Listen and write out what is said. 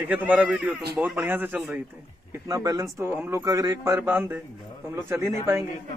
देखिए तुम्हारा वीडियो, तुम बहुत बढ़िया से चल रही थी। इतना बैलेंस तो हम लोग का अगर एक पैर बांध दे तो हम लोग चल ही नहीं पाएंगे।